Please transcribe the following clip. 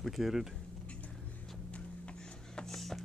Complicated.